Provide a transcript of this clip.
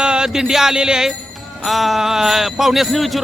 दिंडी आलेली आहे. पाहुण्यासनी विचारू.